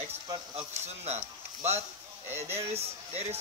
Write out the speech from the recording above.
Expert of Sunnah, but there is.